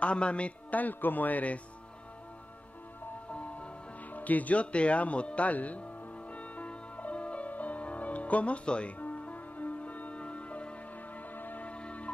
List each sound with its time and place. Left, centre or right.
0.0 s speech: left
3.3 s music: left
4.1 s speech: left
6.3 s music: left
11.3 s music: left
11.6 s music: left